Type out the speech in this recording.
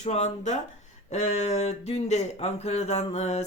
Şu anda dün de Ankara'dan.